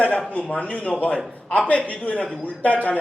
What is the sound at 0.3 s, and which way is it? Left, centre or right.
A man's voice, left.